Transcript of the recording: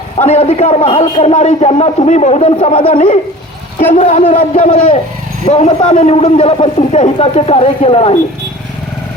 आणि अधिकार बहाल करणारी, ज्यांना तुम्ही बहुजन समाजाने केंद्र आणि राज्यामध्ये बहुमताने निवडून दिलं, पण तुमच्या हिताचे कार्य केलं नाही.